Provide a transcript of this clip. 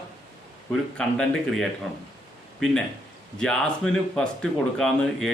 ഒരു കണ്ടന്റ് ക്രിയേറ്ററാണ്. പിന്നെ ജാസ്മിന് ഫസ്റ്റ് കൊടുക്കാമെന്ന്.